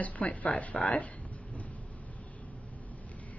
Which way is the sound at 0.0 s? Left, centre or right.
Left.